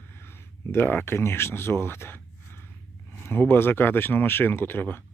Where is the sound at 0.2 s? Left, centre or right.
Left.